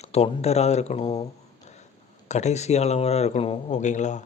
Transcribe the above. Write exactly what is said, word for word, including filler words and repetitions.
தொண்டராக இருக்கணும், கடைசியானவராக இருக்கணும், ஓகேங்களா?